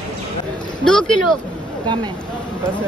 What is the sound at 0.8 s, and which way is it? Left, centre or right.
Speech, centre.